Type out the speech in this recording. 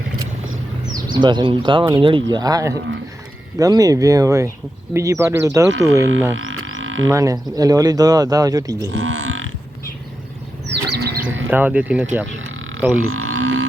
બસ, એને ધાવાનું જડી ગયા. હા, ગમે ભે હોય, બીજી પાડડું ધાવતું હોય એમાં માને, એટલે ઓલી ધાવા ચોટી જાય, ધાવા દેતી નથી આપણે કવલી.